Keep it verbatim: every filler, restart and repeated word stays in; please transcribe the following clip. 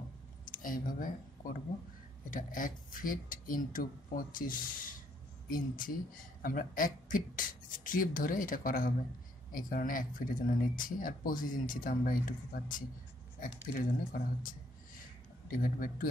এইভাবে করব। এটা এক ফিট ইন্টু পঁচিশ ইঞ্চি, আমরা এক ফিট স্ট্রিপ ধরে এটা করা হবে, এই কারণে এক ফিটের জন্য নিচ্ছি। আর পঁচিশ ইঞ্চিতে আমরা এইটুকু পাচ্ছি, এক ফিটের জন্য করা হচ্ছে, divide by two.